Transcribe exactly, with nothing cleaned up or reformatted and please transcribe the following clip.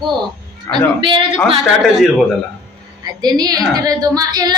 ಅದು ಬೇರೆದಕ್ಕೆ ಸ್ಟ್ರಾಟಜಿ ಇರ್ಬೋದಲ್ಲ. ಅದೇನೇ ಹೇಳ್ತಿರೋದು. ಮಾ- ಎಲ್ಲ.